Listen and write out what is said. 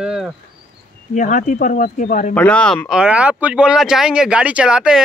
ये हाथी पर्वत के बारे में। प्रणाम। और आप कुछ बोलना चाहेंगे? गाड़ी चलाते हैं।